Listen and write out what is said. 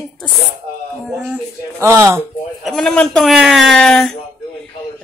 Oh, tama naman to nga.